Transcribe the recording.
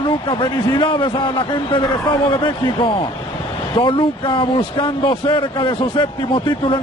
Toluca, felicidades a la gente del Estado de México. Toluca buscando cerca de su séptimo título.